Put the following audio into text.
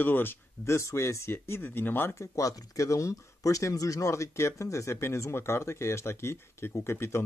Jogadores da Suécia e da Dinamarca, 4 de cada um. Depois temos os Nordic Captains, essa é apenas uma carta, que é esta aqui, que é com o capitão.